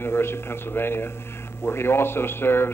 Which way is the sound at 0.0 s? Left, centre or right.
Left.